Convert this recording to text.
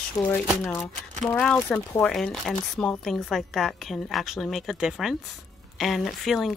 Sure, you know, morale is important, and small things like that can actually make a difference. And feeling